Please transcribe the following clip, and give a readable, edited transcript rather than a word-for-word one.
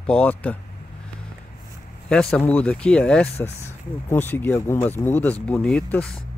Pota. Essa muda aqui, essas, eu consegui algumas mudas bonitas.